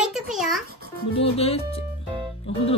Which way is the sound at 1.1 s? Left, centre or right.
Centre.